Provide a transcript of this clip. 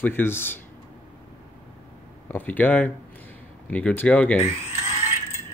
Flickers, off you go, and you're good to go again.